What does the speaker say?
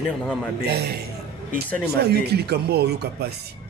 Nanga mabe esali mabe. Ayoki likambo, oyoka pasi.